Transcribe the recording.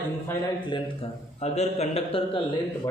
Infinite length का। अगर conductor का लेंथ।